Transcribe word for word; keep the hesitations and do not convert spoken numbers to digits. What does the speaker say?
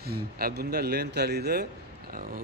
A bunda lentalida.